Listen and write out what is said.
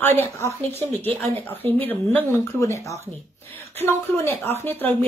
ឲ្យអ្នកទាំងអស់គ្នាខ្ញុំនិយាយឲ្យអ្នកទាំងអស់គ្នាមានលំនឹងនឹងខ្លួនអ្នកទាំងអស់គ្នាក្នុងខ្លួនអ្នកទាំងអស់គ្នាត្រូវមាន។